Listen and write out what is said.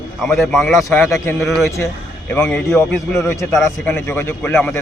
আমাদের বাংলা সহায়তা কেন্দ্র রয়েছে এবং এডি অফিসগুলো রয়েছে, তারা সেখানে যোগাযোগ করলে আমাদের।